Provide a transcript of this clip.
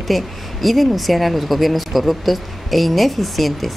Y denunciar a los gobiernos corruptos e ineficientes.